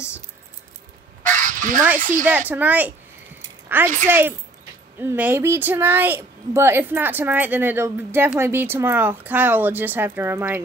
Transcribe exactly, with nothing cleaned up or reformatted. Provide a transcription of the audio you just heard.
You might see that tonight. I'd say maybe tonight, but if not tonight, then it'll definitely be tomorrow. Kyle will just have to remind me.